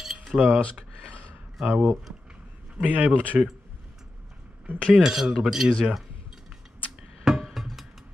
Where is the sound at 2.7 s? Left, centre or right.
Right.